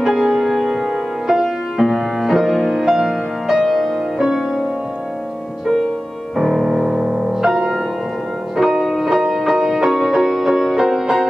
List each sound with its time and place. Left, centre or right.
0.0 s music: centre
4.2 s music: centre
6.3 s music: centre
7.5 s music: centre